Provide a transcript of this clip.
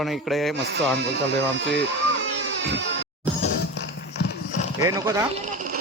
पण इकडे मस्त आंघोळ चालू आहे आमची. हे नको ना.